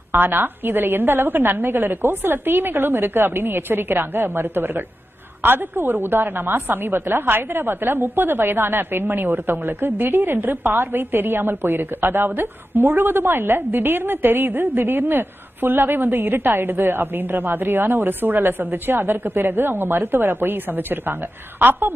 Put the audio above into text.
ஆனா இதுல எந்த அளவுக்கு நன்மைகள் இருக்கோ சில தீமைகளும் இருக்கு அப்படின்னு எச்சரிக்கிறாங்க மருத்துவர்கள். அதுக்கு ஒரு உதாரணமா சமீபத்துல ஹைதராபாத்ல 30 வயதான பெண்மணி ஒருத்தவங்களுக்கு திடீரென்று பார்வை தெரியாமல் போயிருக்கு. அதாவது முழுவதுமா இல்ல, திடீர்னு தெரியுது, திடீர்னு ஃபுல்லாவே வந்து இருட்டாயிடுது அப்படின்ற மாதிரியான ஒரு சூழலை சந்திச்சு அதற்கு பிறகு அவங்க மருத்துவரை போய் சந்திச்சிருக்காங்க. அப்ப